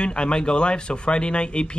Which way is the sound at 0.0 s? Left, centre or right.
Left.